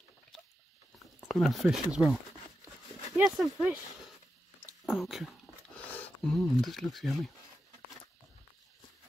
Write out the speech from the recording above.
Can I have fish as well? Yes, some fish. Okay. This looks yummy.